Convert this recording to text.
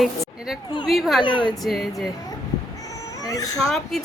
এটা খুবই ভালো হয়েছে। এই যে সব কিছু।